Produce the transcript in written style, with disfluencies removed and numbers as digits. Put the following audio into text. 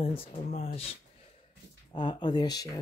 Homage. Oh, there she is.